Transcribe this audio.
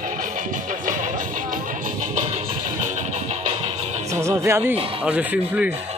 Sans interdit. Alors je fume plus.